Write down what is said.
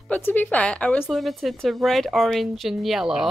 But to be fair, I was limited to red, orange and yellow.